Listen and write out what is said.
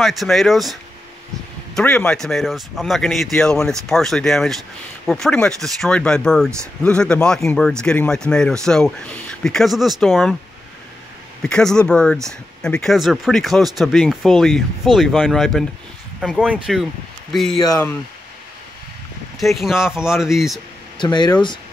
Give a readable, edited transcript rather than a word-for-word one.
My tomatoes, three of my tomatoes, I'm not going to eat the other one, it's partially damaged, were pretty much destroyed by birds. It looks like the mockingbird's getting my tomatoes. So because of the storm, because of the birds, and because they're pretty close to being fully, fully vine ripened, I'm going to be taking off a lot of these tomatoes.